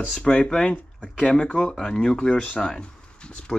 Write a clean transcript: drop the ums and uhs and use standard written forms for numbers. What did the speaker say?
Spray paint, a chemical, and a nuclear sign. Let's put